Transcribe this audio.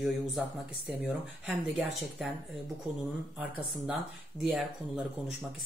Videoyu uzatmak istemiyorum. Hem de gerçekten bu konunun arkasından diğer konuları konuşmak.